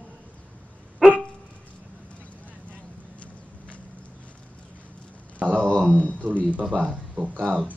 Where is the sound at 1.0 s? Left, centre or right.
Centre.